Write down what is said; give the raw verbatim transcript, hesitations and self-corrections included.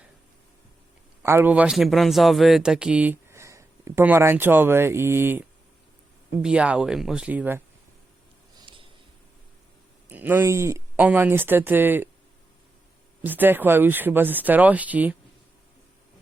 Albo właśnie brązowy, taki pomarańczowy i biały możliwe. No i ona niestety zdechła już chyba ze starości.